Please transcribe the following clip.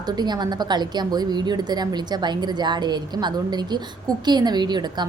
തൊട്ട് ഞാൻ വന്നപ്പോൾ കളിക്കാൻ പോയി. വീഡിയോ എടുത്ത് തരാൻ വിളിച്ചാൽ ഭയങ്കര ജാടയായിരിക്കും. അതുകൊണ്ട് എനിക്ക് കുക്ക് ചെയ്യുന്ന വീഡിയോ എടുക്കാം.